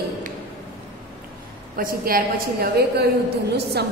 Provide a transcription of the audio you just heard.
પછી ત્યાર પછી લવે કહ્યું, ધનુષ.